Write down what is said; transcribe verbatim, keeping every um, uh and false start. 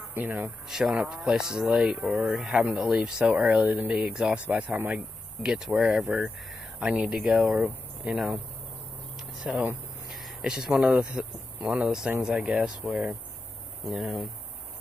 You know, showing up to places late or having to leave so early and be exhausted by the time I get to wherever I need to go, or, you know. So it's just one of the one of those things, I guess, where, you know,